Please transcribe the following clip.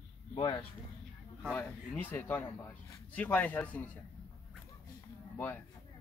Boya shpi. Boya. Nise tonam bash. Si khwani sar sinisa. Boya.